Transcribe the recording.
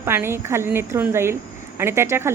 पाणी खाली निथरून जाईल आणि त्याच्या खाली.